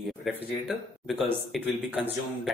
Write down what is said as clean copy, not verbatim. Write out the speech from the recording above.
refrigerator because it will be consumed.